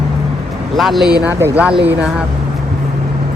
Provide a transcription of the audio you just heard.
ลาดลีนะ เด็กลาดลีนะครับ